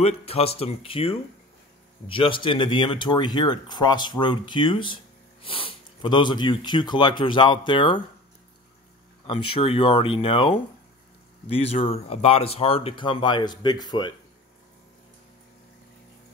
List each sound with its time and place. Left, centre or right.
0.0 s speech: left
9.6 s speech: left